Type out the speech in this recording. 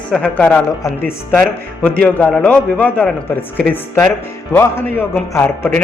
సహకారాలు అందిస్తారు. ఉద్యోగాలలో వివాదాలను పరిష్కరిస్తారు. వాహన యోగం ఏర్పడిన.